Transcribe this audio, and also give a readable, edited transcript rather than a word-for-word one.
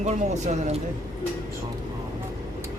걸 먹었어야 되는데.